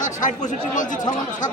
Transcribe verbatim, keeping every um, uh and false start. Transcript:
ষাট পঁয়ষট্টি বলছি, ছ সাত।